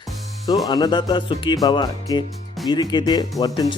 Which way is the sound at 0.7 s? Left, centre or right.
Centre.